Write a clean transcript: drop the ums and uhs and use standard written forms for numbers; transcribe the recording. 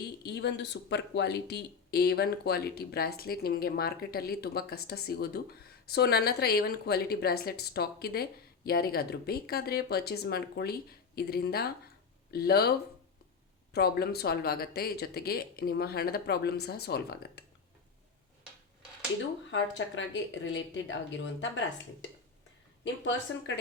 ಈ ಒಂದು super quality A1 quality bracelet ನಿಮಗೆ ಮಾರ್ಕೆಟಲ್ಲಿ ತುಂಬ ಕಷ್ಟ ಸಿಗೋದು. ಸೊ ನನ್ನ ಹತ್ರ A1 quality bracelet stock ಇದೆ. ಯಾರಿಗಾದರೂ ಬೇಕಾದರೆ ಪರ್ಚೇಸ್ ಮಾಡ್ಕೊಳ್ಳಿ. ಇದರಿಂದ love problem solve ಆಗುತ್ತೆ, ಜೊತೆಗೆ ನಿಮ್ಮ ಹಣದ ಪ್ರಾಬ್ಲಮ್ ಸಹ ಸಾಲ್ವ್ ಆಗುತ್ತೆ. ಇದು ಹಾರ್ಟ್ ಚಕ್ರಗೆ ರಿಲೇಟೆಡ್ ಆಗಿರುವಂಥ ಬ್ರಾಸ್ಲೆಟ್. ನಿಮ್ಮ ಪರ್ಸನ್ ಕಡೆ.